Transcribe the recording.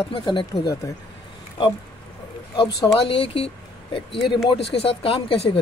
में कनेक्ट हो जाता है। अब सवाल ये कि ये रिमोट इसके साथ काम कैसे करे।